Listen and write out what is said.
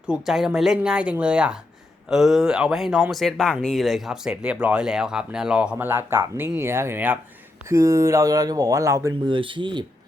ถูกใจทำไมเล่นง่ายจังเลยอ่ะ เออเอาไปให้น้องมาเซตบ้างนี่เลยครับ เสร็จเรียบร้อยแล้วครับนะรอเขามารับกลับนี่นะครับเห็นไหมครับ คือเราจะบอกว่าเราเป็นมืออาชีพ